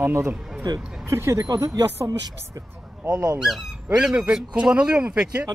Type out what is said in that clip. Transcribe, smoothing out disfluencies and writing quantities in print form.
Anladım. Evet. Türkiye'deki adı yaslanmış bisiklet. Allah Allah. Öyle mi? Peki, kullanılıyor mu peki?